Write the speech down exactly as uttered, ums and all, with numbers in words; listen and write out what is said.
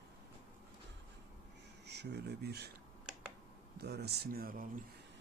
Şöyle bir daresini alalım.